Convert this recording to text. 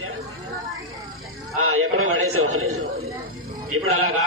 ఎక్కడో పడేసేవాళ్ళు. ఇప్పుడు అలా.